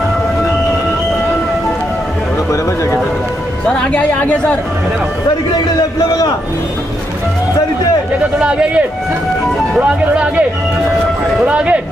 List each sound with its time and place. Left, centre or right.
3.6 s speech: centre
5.8 s a man's voice: left
8.4 s speech: centre
11.4 s speech: centre